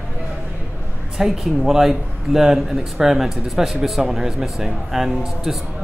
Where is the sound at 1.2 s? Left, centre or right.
Centre.